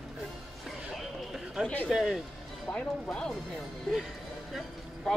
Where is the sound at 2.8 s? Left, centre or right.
Centre.